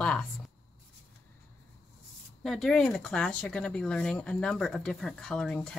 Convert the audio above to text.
Class. Now during the class, you're going to be learning a number of different coloring techniques.